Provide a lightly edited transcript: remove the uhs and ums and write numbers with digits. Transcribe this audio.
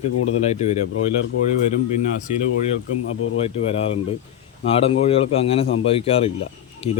കൂടുതലായിട്ട് വരിക. ബ്രോയിലർ കോഴി വരും, പിന്നെ അസീൽ കോഴികൾക്കും അപൂർവമായിട്ട് വരാറുണ്ട്. നാടൻ കോഴികൾക്ക് അങ്ങനെ സംഭവിക്കാറില്ല. ഇത്.